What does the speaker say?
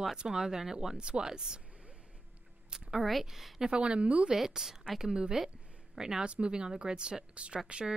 Lot smaller than it once was. All right, and if I want to move it, I can move it. Right now it's moving on the grid structure.